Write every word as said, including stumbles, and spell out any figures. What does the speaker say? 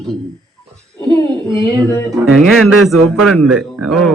എങ്ങനെയുണ്ട്? സൂപ്പർ ഉണ്ട്. ഓ.